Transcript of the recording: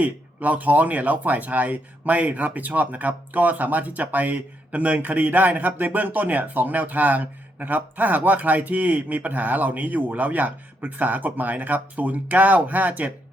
เราท้องเนี่ยแล้วฝ่ายชายไม่รับผิดชอบนะครับ ก็สามารถที่จะไปดำเนินคดีได้นะครับ ในเบื้องต้นเนี่ยสองแนวทางนะครับ ถ้าหากว่าใครที่มีปัญหาเหล่านี้อยู่แล้วอยากปรึกษากฎหมายนะครับ 0957